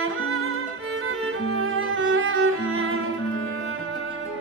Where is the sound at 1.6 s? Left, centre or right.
Right.